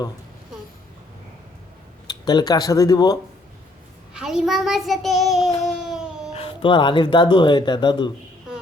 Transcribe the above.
তাহলে কার সাথে দিব? হালিমামার সাথে। তোমার হানিফ দাদু হয় এটা, দাদু।